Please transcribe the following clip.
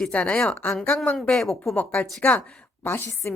있잖아요. 안강망배 목포 먹갈치가 맛있습니다.